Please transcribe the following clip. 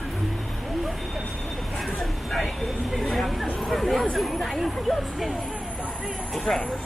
不是。